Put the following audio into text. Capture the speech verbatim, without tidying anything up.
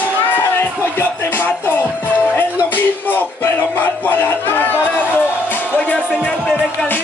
Por eso yo te mato. Es lo mismo, pero más barato. Más barato. Voy a enseñarte de calidad.